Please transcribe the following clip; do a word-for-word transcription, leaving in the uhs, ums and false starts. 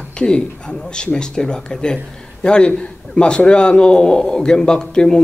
っきりあの示しているわけで、やはりまあそれはあの原爆というもの。